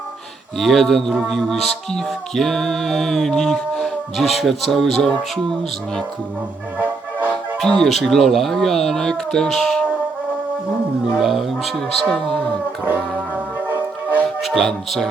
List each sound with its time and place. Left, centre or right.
0.6 s music: centre
6.7 s music: right
7.6 s music: centre
11.2 s music: centre
12.8 s music: right
14.4 s music: centre